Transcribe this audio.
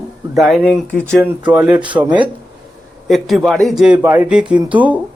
Dining, kitchen, toilet সমেত একটি বাড়ি, যে বাড়িটি কিন্তু